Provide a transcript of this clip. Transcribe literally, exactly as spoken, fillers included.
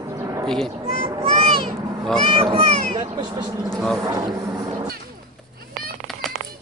بگی. آفرین آفرین.